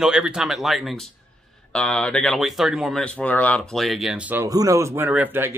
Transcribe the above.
Every time it lightnings, they got to wait 30 more minutes before they're allowed to play again. So who knows when or if that